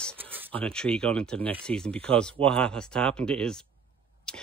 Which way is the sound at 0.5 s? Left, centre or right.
Centre.